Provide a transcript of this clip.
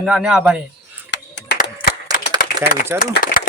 आणि आभारी आहे. काय विचारू?